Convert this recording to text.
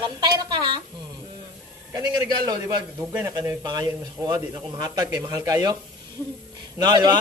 Bantay ra ka ha. Kaning regalo, di ba? Dugay na kani pangayon mo sa kuha, di na ko mahatag kay mahal kayo. No, di ba?